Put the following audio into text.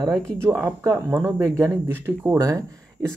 रहा है कि जो आपका मनोवैज्ञानिक दृष्टिकोण है। इस।